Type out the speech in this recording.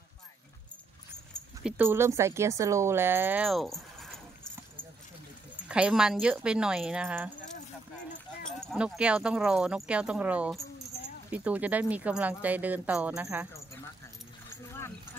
พี่ตูเริ่มใส่เกียร์ slow แล้ว ไขมันเยอะไปหน่อยนะคะ นกแก้วต้องรอ นกแก้วต้องรอ พี่ตูจะได้มีกำลังใจเดินต่อนะคะ